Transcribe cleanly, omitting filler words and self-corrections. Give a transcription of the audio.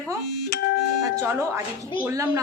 দেখো। তা চলো আজকে কি করলাম না।